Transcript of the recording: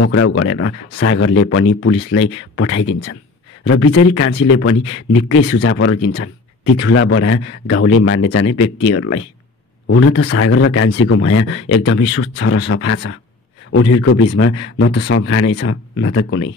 पक्राउ गरेर सागरले पनि पुलिसलाई पठाइदिन्छन् र बिचारी कान्छीले पनि निकै सुझावहरू दिन्छन् ती ठुला बडा गाउँले मान्ने जाने व्यक्तिहरूलाई। हुन त सागर र कान्छीको माया एकदमै स्वच्छ र सफा छ। उनीहरूको बीचमा न त शङ्का नै छ न त कुनै।